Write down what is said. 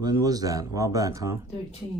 When was that? A while back, huh? 13.